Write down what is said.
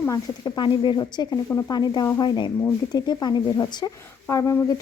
মাংস থেকে পানি বের হচ্ছে, এখানে কোনো পানি দেওয়া হয় নাই, মুরগি থেকে পানি বের হচ্ছে। ফার্মের মুরগি।